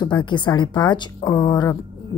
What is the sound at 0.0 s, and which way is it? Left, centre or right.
A woman's voice, centre.